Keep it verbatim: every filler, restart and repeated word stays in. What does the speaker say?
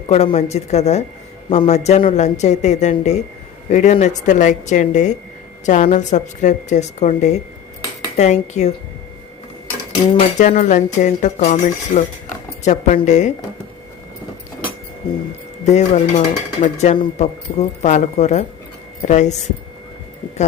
కూడా మంచిది కదా. మా మధ్యాహ్నం లంచ్ అయితే ఇదండి. వీడియో నచ్చితే లైక్ చేయండి, ఛానల్ సబ్స్క్రైబ్ చేసుకోండి. Thank you. మధ్యాహ్నం లంచ్ ఏంటో కామెంట్స్లో చెప్పండి. దేవల్మ మధ్యాహ్నం పప్పు, పాలకూర, రైస్ ఇంకా.